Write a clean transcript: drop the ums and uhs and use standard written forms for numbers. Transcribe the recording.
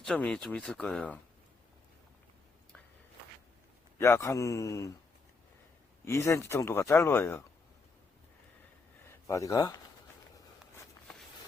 점이 좀 있을 거예요. 약 한 2cm 정도가 짧아요. 마디가.